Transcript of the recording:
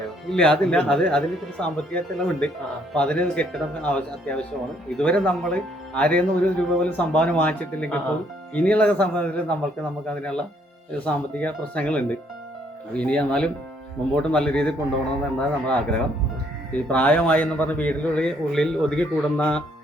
ഇല്ല, അതില്ല. അതിന് ഇത്തിരി സാമ്പത്തിക ചെലവുണ്ട്. അപ്പൊ അതിന് കെട്ടിടം അത്യാവശ്യമാണ്. ഇതുവരെ നമ്മൾ ആരെയൊന്നും ഒരു രൂപ പോലും സംഭാവന വാങ്ങിച്ചിട്ടില്ലെങ്കിൽ പോലും ഇനിയുള്ള സംഭാവനയിൽ നമുക്ക് അതിനുള്ള സാമ്പത്തിക പ്രശ്നങ്ങളുണ്ട്. അപ്പൊ ഇനി എന്നാലും മുമ്പോട്ട് നല്ല രീതിയിൽ കൊണ്ടുപോകണമെന്നാണ് നമ്മുടെ ആഗ്രഹം. ഈ പ്രായമായി എന്ന് പറഞ്ഞ് വീടിനുള്ളിൽ ഒതുങ്ങി കൂടുന്ന.